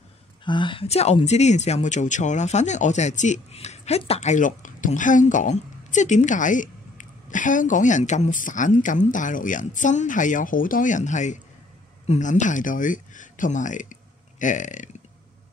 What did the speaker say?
唉，即係我唔知呢件事有冇做錯啦。反正我淨係知喺大陸同香港，即係點解香港人咁反感大陸人，真係有好多人係唔撚排隊，同埋。